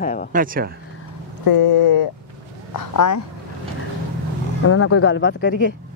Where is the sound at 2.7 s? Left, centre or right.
Left.